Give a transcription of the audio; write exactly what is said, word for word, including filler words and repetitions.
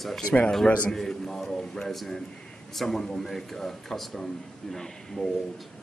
It's made out of resin. Made model resin. Someone will make a custom, you know, mold.